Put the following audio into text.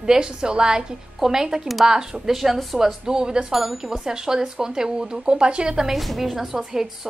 Deixa o seu like, comenta aqui embaixo, deixando suas dúvidas, falando o que você achou desse conteúdo. Compartilha também esse vídeo nas suas redes